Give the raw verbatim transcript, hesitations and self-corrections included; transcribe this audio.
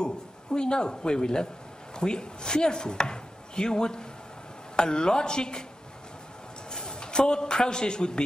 We know where we live. We fearful. You would, a logic thought process would be.